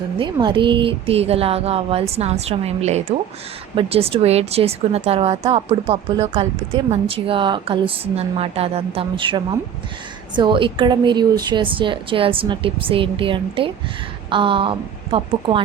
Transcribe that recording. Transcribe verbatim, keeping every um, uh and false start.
మరీ తీగలాగా అవ్వాల్సిన అవసరం ఏం లేదు. బట్ జస్ట్ వేడి చేసుకున్న తర్వాత అప్పుడు పప్పులో కలిపితే మంచిగా కలుస్తుందన్నమాట అదంతా మిశ్రమం. సో ఇక్కడ మీరు యూజ్ చేసే చేయాల్సిన టిప్స్ ఏంటి అంటే, పప్పు క్వాంటిటీ.